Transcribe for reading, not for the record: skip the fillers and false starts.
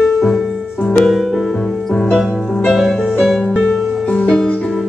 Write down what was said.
(no speech)